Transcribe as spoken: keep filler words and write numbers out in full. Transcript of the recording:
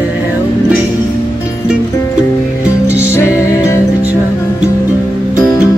Help me to share the trouble.